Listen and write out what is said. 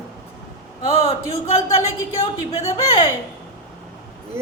ও টিউকল তলে কি কেউ টিপে দেবে?